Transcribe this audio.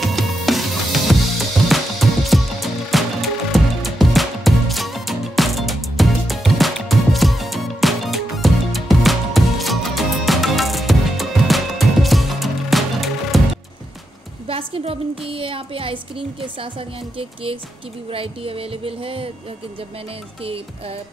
Baskin robin की ये यहाँ पे आइसक्रीम के साथ साथ यहाँ इनके केक्स की भी वैरायटी अवेलेबल है। लेकिन जब मैंने इसकी